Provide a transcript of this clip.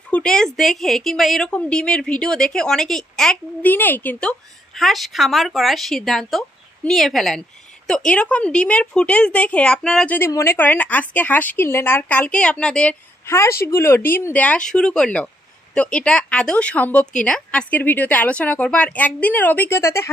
Footage দেখে কিংবা এরকম ডিমের ভিডিও দেখে অনেকেই একদিনেই কিন্তু হাঁস খামার করার সিদ্ধান্ত নিয়ে ফেলেন। তো এরকম ডিমের ফুটেজ দেখে আপনারা যদি মনে করেন আজকে হাঁস কিনলেন আর কালকেই আপনাদের হাঁসগুলো ডিম দেয়া শুরু করলো, তো এটা আদৌ সম্ভব কিনা আজকের ভিডিওতে আলোচনা করবো। আর একদিনের অভিজ্ঞতাতে।